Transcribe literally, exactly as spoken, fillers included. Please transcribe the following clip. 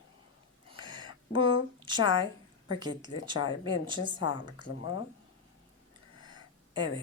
Bu çay, paketli çay benim için sağlıklı mı? Evet.